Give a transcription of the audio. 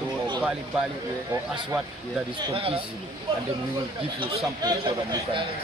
Or Bali Bali or Aswad, that is come easily, and then we will give you sample so that you can.